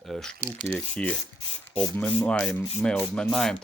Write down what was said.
штуки, які ми обминаємо.